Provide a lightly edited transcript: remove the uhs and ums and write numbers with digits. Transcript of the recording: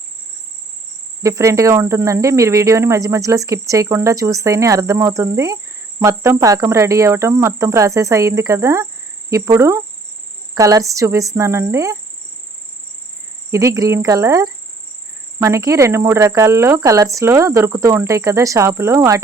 డిఫరెంట్గా ఉంటుందండి. మీరు వీడియోని మధ్య మధ్యలో స్కిప్ చేయకుండా చూస్తేనే అర్థమవుతుంది. మొత్తం పాకం రెడీ అవ్వటం మొత్తం ప్రాసెస్ అయ్యింది కదా. ఇప్పుడు కలర్స్ చూపిస్తున్నానండి. ఇది గ్రీన్ కలర్. మనకి 2-3 రకాల్లో కలర్స్లో దొరుకుతూ ఉంటాయి కదా షాపులో. వాటి.